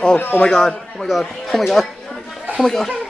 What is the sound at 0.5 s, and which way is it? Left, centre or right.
A man's voice, centre.